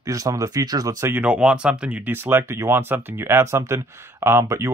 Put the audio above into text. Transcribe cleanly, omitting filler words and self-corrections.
These are some of the features. Let's say you don't want something, you deselect it. You want something, you add something, but you